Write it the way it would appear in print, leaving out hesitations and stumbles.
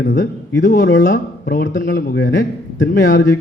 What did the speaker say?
ഇതുപോലുള്ള പ്രവർത്തനങ്ങൾ മുഖേന തിന്മയാർജിക്കുന്ന.